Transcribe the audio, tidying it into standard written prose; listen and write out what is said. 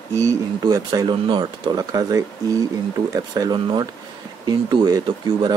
E into epsilon naught. તો લખાશે E into epsilon naught into A. તો ક્યુ બરાબર.